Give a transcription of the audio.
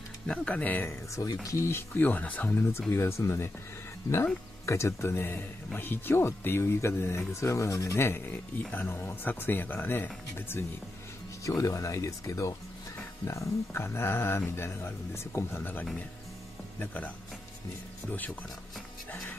なんかね、そういう気引くようなサムネの作り方するのね、なんかちょっとね、まあ、卑怯っていう言い方じゃないけど、それはね、作戦やからね、別に卑怯ではないですけど、なんかなーみたいなのがあるんですよ、コムさんの中にね。だから、ね、どうしようかな。